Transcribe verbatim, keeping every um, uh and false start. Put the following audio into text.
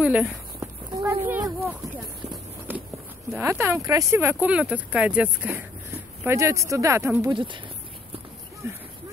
Были. Какие горки? Да, там красивая комната такая детская. Пойдете туда, там будет.